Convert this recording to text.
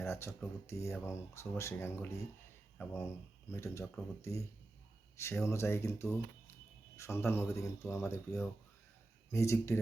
রাজ চক্রবর্তী এবং শুভশ্রী গাঙ্গুলি এবং মিঠুন চক্রবর্তী। সে অনুযায়ী কিন্তু সন্তান মুভিতে কিন্তু আমাদের প্রিয় মিউজিক।